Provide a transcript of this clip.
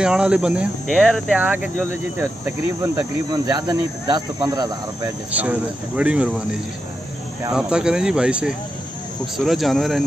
आने वाले बंदे हैं। ढेर ते आके जो जी ते तकरीबन तकरीबन ज़्यादा नहीं तो 10 तो 15 हज़ार रुपये डिस्काउंट। चलो, बड़ी मेहरबानी जी। राब्ता करें जी भाई से, खूबसूरत जानवर है।